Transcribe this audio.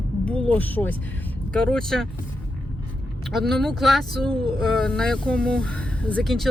Було щось. Коротше, одному класу, на якому закінчили.